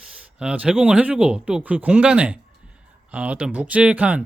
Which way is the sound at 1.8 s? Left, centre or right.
Centre.